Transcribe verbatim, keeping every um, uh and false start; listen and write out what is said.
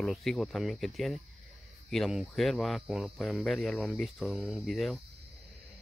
Los hijos también que tiene. Y la mujer va, como lo pueden ver, ya lo han visto en un video.